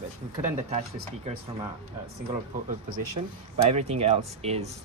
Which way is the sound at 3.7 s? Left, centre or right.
Centre.